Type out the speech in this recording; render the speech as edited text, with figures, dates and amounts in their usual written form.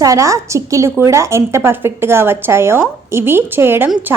సరా చిక్కీలు కూడా ఎంత పర్ఫెక్ట్గా వచ్చాయో. ఇవి చేయడం.